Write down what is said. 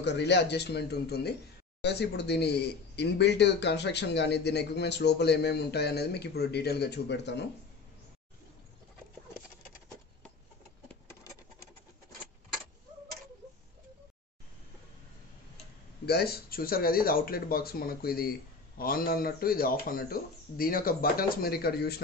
ఒక relay adjustment ఉంటుంది. Guys, ఇప్పుడు దీని ఇన్బిల్ట్ కన్స్ట్రక్షన్ కానీ దీని ఎక్విప్మెంట్స్ లోపల ఏమేమి ఉంటాయి అనేది మీకు ఇప్పుడు డీటెయిల్గా చూపెడతాను. గైస్ చూసారు కదా, ఇది అవుట్లెట్ బాక్స్. మనకు ఇది ఆన్ అన్నట్టు, ఇది ఆఫ్ అన్నట్టు. దీని యొక్క బటన్స్ మీరు ఇక్కడ చూసిన.